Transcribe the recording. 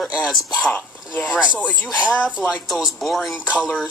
Adds pop. Yes. Right. So if you have like those boring colors.